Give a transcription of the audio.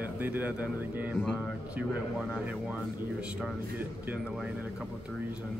They did at the end of the game. Q hit one, I hit one. He was starting to get in the lane at a couple of threes, and.